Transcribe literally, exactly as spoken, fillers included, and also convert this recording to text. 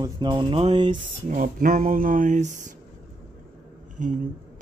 With no noise, no abnormal noise. And.